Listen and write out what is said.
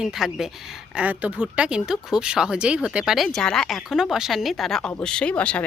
থাকবে। তো ভুট্টা কিন্তু খুব সহজেই হতে পারে। যারা এখনও বসাননি তারা অবশ্যই বসাবে।